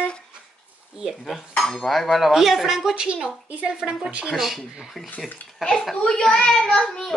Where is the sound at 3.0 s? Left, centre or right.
Centre.